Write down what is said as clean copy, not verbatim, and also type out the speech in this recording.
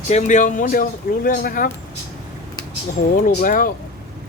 เกมเดียวม้วนเดียวรู้เรื่องนะครับ โอ้โหลูกแล้ว